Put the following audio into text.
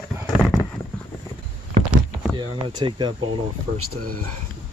Yeah, I'm gonna take that bolt off first.